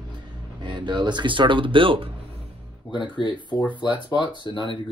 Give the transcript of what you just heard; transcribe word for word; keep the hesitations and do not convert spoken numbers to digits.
And uh, let's get started with the build. We're gonna create four flat spots at ninety degrees.